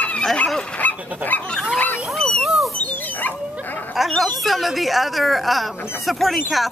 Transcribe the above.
I hope some of the other supporting cast.